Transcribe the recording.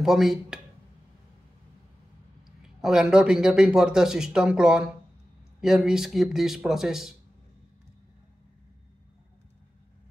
Confirm it. Now Android fingerprint for the system clone. Here we skip this process.